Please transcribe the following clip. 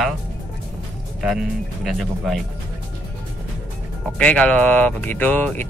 Dan udah cukup baik. Oke, kalau begitu.